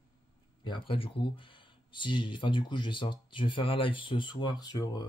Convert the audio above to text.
Et après, du coup, si, enfin, du coup, je vais faire un live ce soir sur.